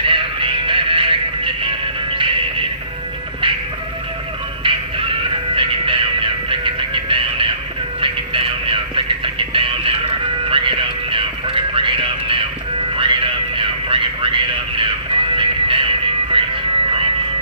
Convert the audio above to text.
Down, lean back, put your head up, steady. Take it down now, take it down now. Take it down now, take it down now. Bring it up now, bring it up now. Bring it up now, bring it up now. Take it down and criss cross.